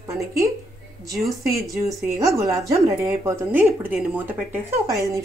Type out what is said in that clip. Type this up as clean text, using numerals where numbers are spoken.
మనకి జ్యూసీ జ్యూసీగా గులాబ్ జామ్ రెడీ అయిపోతుంది. ఇప్పుడు దీన్ని మూత పెట్టేసి ఒక 5 నిమిషాలు.